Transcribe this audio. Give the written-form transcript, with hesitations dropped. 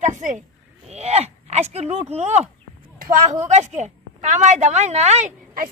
আছে। আজকে লুট মু থোয়া হোক, আজকে কামাই দামাই নাই।